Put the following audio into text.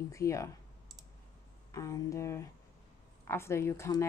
Here, and after you connect.